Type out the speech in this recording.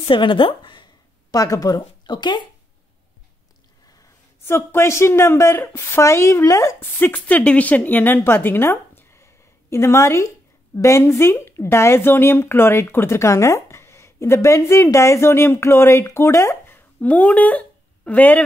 7 தான் பார்க்க போகிறோம். Okay, so question number 5ல 6th division என்னன்னு பார்த்தீங்கன்னா, இந்த மாதிரி benzene diazonium chloride கொடுத்துருக்காங்க. இந்த benzene diazonium chloride கூட மூணு வேறு.